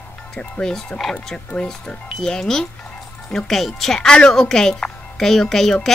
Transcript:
C'è questo, poi c'è questo, tieni. Ok, c'è, allora, ok.